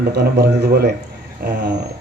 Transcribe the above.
കണ്ടെത്താനും പറഞ്ഞതുപോലെ.